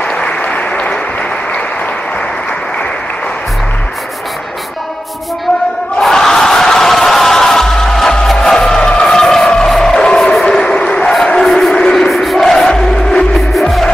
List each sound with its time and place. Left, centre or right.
0.0 s applause: left
5.9 s music: centre
10.4 s a sound: centre
11.3 s crowd: centre